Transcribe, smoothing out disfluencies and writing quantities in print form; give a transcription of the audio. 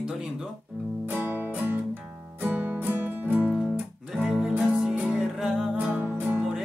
Lindo. De la Sierra.